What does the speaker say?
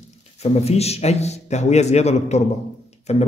فمفيش اي تهوية زيادة للتربه. فالنبات.